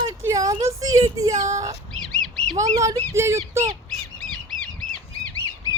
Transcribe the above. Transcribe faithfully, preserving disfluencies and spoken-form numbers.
Bak ya nasıl yedi ya. Vallahi lüp diye yuttu.